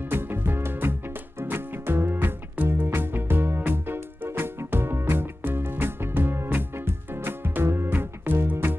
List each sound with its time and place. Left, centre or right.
0.1 s music: right